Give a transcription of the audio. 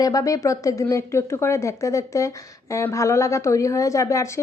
এভাবেই প্রত্যেক দিন একটু একটু করে দেখতে দেখতে ভালো লাগা তৈরি হয়ে যাবে। আর সেই